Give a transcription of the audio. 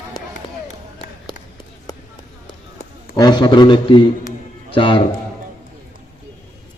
অসাধারণ একটি চার।